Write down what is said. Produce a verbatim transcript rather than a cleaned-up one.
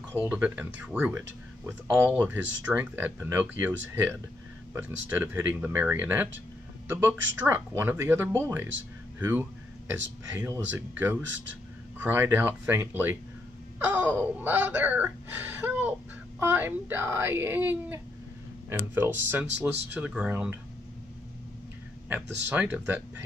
Hold of it and threw it with all of his strength at Pinocchio's head. But instead of hitting the marionette, the book struck one of the other boys, who, as pale as a ghost, cried out faintly, "Oh, mother, help! I'm dying!" and fell senseless to the ground. At the sight of that